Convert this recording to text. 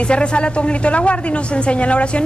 Dice, rezale a tu angelito de la guarda y nos enseña la oración.